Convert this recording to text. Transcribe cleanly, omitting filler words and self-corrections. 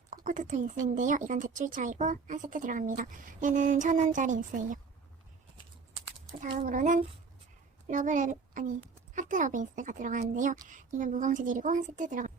코코토토 인스인데요. 이건 대출차이고 한 세트 들어갑니다. 얘는 1,000원짜리 인스예요. 그 다음으로는 하트러브 인스가 들어가는데요. 이건 무광 재질이고 한 세트 들어갑니다.